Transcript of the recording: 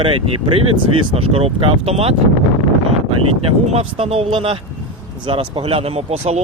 Передній привід, звісно ж, коробка автомат. Гарна літня гума встановлена. Зараз поглянемо по салону.